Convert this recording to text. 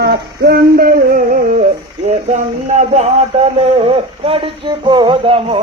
రెండయో ఏసన్న బాటలో నడిచిపోదము.